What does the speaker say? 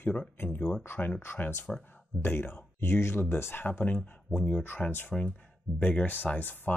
And you're trying to transfer data. Usually this happening when you're transferring bigger size files.